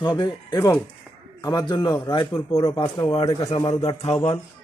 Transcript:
হবে এবং আমার জন্য রায়পুর পৌর ৫ নং ওয়ার্ডের কাছে আমার উদার্ত আহ্বান।